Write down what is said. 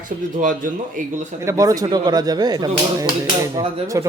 সবজি ধোয়ার জন্য এইগুলোর সাথে এটা বড় ছোট করা যাবে, এটা ছোট বড় করা যাবে। ছোট।